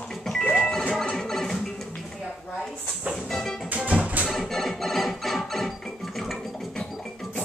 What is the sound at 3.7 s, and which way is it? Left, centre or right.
Music, right.